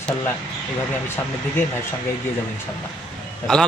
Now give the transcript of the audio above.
ইনশাল্লাহ এভাবে আমি সামনের দিকে ভাইয়ের সঙ্গে এগিয়ে যাবো ইনশাল্লাহ।